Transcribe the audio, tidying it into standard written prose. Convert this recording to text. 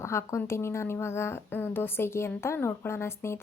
ಹಾಕ್ಕೊತೀನಿ ನಾನಿವಾಗ ದೋಸೆಗೆ ಅಂತ ನೋಡ್ಕೊಳ್ಳೋಣ ಸ್ನೇಹಿತರೆ.